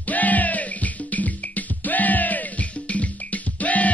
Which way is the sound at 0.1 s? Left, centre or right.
Left.